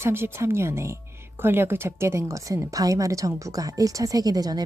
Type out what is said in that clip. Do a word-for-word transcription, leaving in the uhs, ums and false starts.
삼십삼 년에 권력을 잡게 된 것은 바이마르 정부가 일 차 세계대전의